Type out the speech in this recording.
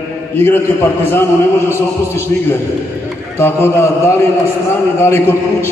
Igrati u Partizanu ne može da se opustiš nigde. Tako da, da li na strani, da li kod kuće.